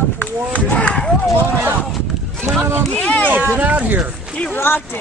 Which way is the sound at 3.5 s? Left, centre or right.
Right.